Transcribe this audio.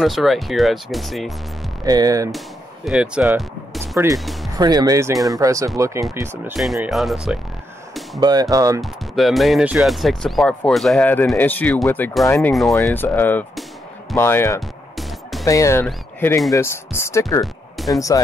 Are right here, as you can see, and it's pretty amazing and impressive looking piece of machinery, honestly. But the main issue I had to take this apart for is I had an issue with a grinding noise of my fan hitting this sticker inside.